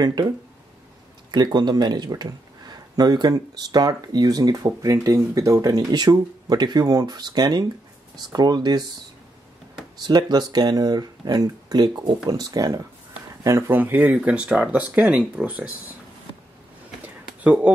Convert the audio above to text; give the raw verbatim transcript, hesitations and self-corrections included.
Printer, click on the manage button. Now you can start using it for printing without any issue. But if you want scanning, scroll this, select the scanner and click open scanner, and from here you can start the scanning process. So.